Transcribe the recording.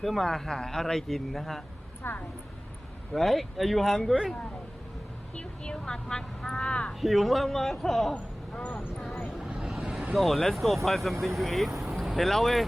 พื่อมาหาอะไรกินนะฮะ ใช่ Right? Are you hungry? ใช่ หิวหิวมากมากค่ะ หิวมากมากๆค่ะ อ๋อใช่ So let's go find something to eat. เห็นแล้วเว้ย。